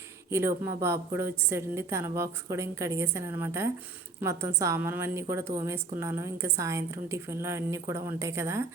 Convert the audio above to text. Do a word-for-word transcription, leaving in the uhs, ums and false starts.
ఈలోపు మా బాబు కూడా వచ్చేసాడండి. తన బాక్స్ కూడా ఇంకా కడిగేసాను అనమాట. మొత్తం సామాను అన్నీ కూడా తోమేసుకున్నాను. ఇంకా సాయంత్రం టిఫిన్లు అన్నీ కూడా ఉంటాయి కదా.